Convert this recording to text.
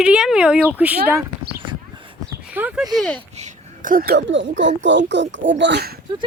Yürüyemiyor yokuştan. Kalk hadi. Kalk ablam, kalk kalk kalk. Oba. Tut.